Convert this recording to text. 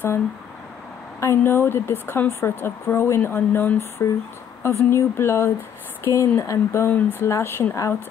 Sun. I know the discomfort of growing unknown fruit, of new blood, skin and bones lashing out.